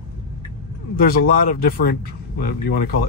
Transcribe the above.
There's a lot of different, whatever you want to call it,